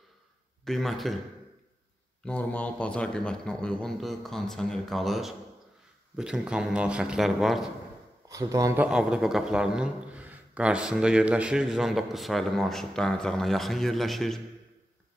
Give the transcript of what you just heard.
Qiyməti normal bazar qiymətinə uyğundur. Kondisioner qalır. Bütün kommunal xətlər var. Xırdalanda Avropa qapılarının qarşısında yerləşir. 119 saylı marşrut dayanacağına yaxın yerləşir.